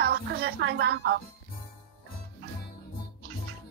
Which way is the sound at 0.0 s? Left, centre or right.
Right.